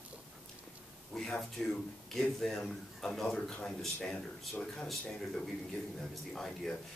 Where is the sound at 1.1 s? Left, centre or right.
Centre.